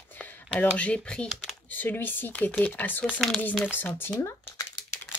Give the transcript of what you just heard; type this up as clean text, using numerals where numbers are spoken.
Alors j'ai pris celui-ci qui était à 79 centimes.